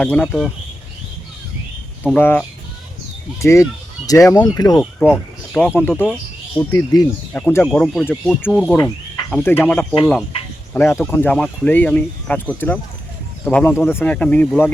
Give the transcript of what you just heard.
লাগবে না। তো তোমরা যে যেমন ফিলে হোক, টক টক অন্তত প্রতিদিন। এখন যা গরম পড়েছে, প্রচুর গরম। আমি তো এই জামাটা পরলাম, তাহলে এতক্ষণ জামা খুলেই আমি কাজ করছিলাম। তো ভাবলাম তোমাদের সঙ্গে একটা মিনি ব্লগ।